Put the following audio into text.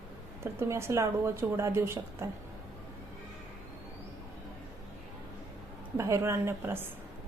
तर तुम्ही असं लाडू व चिवडा देऊ शकताय बाहेरून आणण्यापरस.